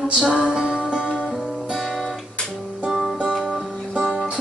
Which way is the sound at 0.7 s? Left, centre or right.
Right.